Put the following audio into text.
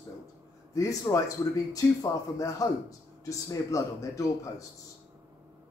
Built, the Israelites would have been too far from their homes to smear blood on their doorposts.